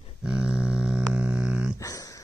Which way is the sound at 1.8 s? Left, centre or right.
Centre.